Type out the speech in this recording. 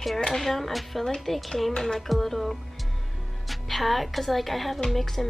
Pair of them. I feel like they came in like a little pack because like I have a mix and